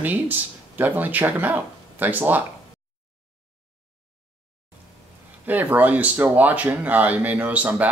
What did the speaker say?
Needs, definitely check them out. Thanks a lot. Hey, for all you still watching, you may notice I'm back.